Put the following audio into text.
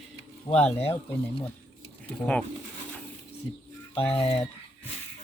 ว่าแล้วไปไหนหมด 16 18